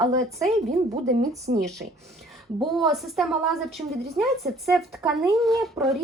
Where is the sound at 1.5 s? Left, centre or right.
Right.